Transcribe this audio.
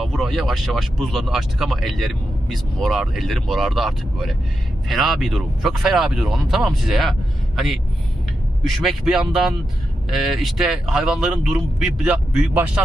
Vura yavaş yavaş buzlarını açtık ama ellerimiz morardı. Ellerim morardı artık böyle. Fena bir durum. Çok fena bir durum. Anlatamam size ya. Hani üşümek bir yandan, işte hayvanların durum bir büyük başlar.